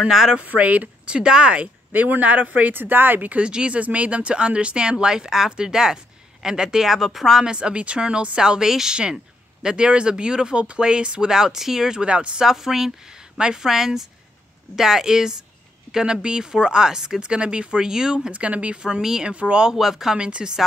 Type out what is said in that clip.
Not afraid to die. They were not afraid to die because Jesus made them to understand life after death and that they have a promise of eternal salvation, that there is a beautiful place without tears, without suffering, my friends, that is going to be for us. It's going to be for you. It's going to be for me and for all who have come into